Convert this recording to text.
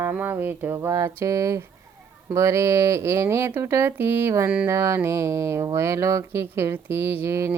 नाम विठोबाचे बरे, येणे तुटती बंधने, होय लोकी कीर्ती जेणे.